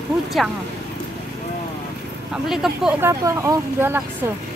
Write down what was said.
Hujang. Nak beli kepuk ke apa? Oh, jual laksa.